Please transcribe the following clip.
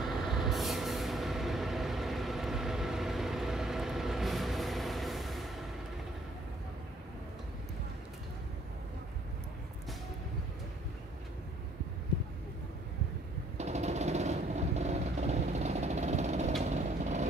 (no speech)